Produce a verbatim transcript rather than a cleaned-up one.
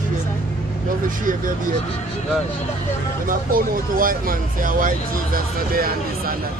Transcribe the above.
You have to shave your beard. Right. Them a burn out the white man, say a white Jesus not there and this and that.